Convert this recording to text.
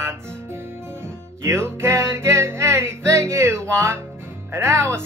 You can get anything you want at Alice.